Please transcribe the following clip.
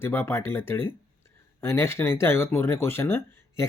ಪ್ರತಿಭಾ ಪಾಟೀಲ್ ಅಂತೇಳಿ. ನೆಕ್ಸ್ಟ್ ಏನೈತಿ? 53ನೇ ಕ್ವಶನ್.